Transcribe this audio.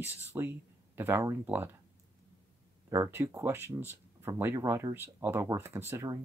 Ceaselessly devouring blood. There are two questions from later writers, although worth considering.